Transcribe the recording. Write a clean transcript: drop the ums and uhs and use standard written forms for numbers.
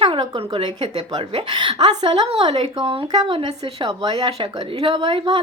সংরক্ষণ করে খেতে পারবে। আসসালামু আলাইকুম, কেমন আছে সবাই? আশা করি সবাই ভালো।